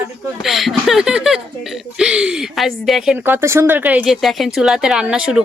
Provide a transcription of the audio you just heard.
আজ দেখেন কত সুন্দর করে এই যে দেখেন চুলাতে রান্না শুরু।